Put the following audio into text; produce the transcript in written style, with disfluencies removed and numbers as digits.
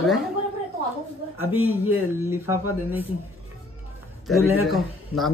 अभी ये लिफाफा देने की दूल्हे को। नाम।